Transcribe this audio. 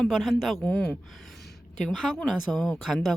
한번 한다고 지금 하고 나서 간다고.